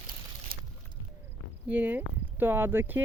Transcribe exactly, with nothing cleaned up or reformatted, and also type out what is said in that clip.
Yine doğadaki.